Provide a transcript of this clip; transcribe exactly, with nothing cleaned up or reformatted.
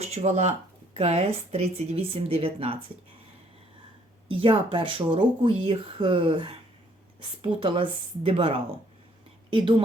Вирощувала К С тридцять вісім дев'ятнадцять. Я першого року їх е, спутала з Дебарао. І думала,